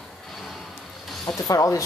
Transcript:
I have to fight all these.